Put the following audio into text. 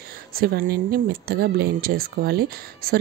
So ఇవన్నీ మెత్తగా blend చేసుకోవాలి. సో.